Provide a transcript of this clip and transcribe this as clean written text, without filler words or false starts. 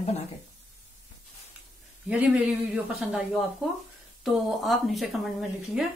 बना के। यदि मेरी वीडियो पसंद आई हो आपको तो आप नीचे कमेंट में लिखिए।